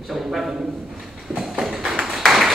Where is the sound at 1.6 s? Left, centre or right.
Centre.